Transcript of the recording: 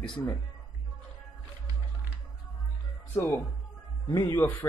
You see me? So, me and you a friend.